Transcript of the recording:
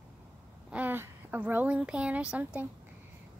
A rolling pin or something.